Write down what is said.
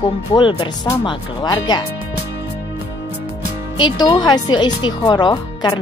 Kumpul bersama keluarga. Itu hasil istikharah.